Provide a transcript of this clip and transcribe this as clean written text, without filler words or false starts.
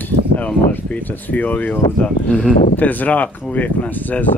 Evo, možeš pitati svi ovi ovdje. Te zrak uvijek nas zeza.